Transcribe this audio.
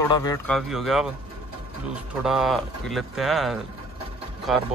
थोड़ा वेट काफ़ी हो गया, अब जूस थोड़ा पी लेते हैं। कार्बो।